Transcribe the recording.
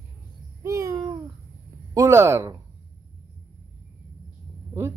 Ular.